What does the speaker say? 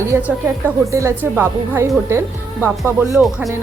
কালিয়াচকে একটা হোটেল আছে, বাবু ভাই হোটেল। বাপ্পা বললো ওখানে।